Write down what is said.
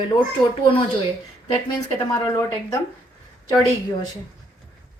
લોટ ચોટવો ન જોઈએ. That means કે તમારો લોટ એકદમ ચડી ગયો છે.